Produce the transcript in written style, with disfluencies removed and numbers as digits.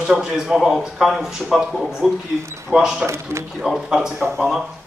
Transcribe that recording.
Rozdział, gdzie jest mowa o tkaniu w przypadku obwódki płaszcza i tuniki arcykapłana.